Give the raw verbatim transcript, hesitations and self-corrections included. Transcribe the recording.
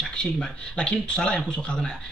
Wax ka sheegi maayo, laakiin tusaale ayaan kusoo qaadanaya.